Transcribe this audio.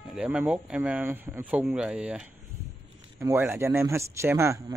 Để mai mốt em phun rồi em quay lại cho anh em xem ha.